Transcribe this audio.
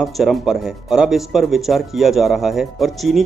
चरम पर है और अब इस पर विचार किया जा रहा है और चीनी।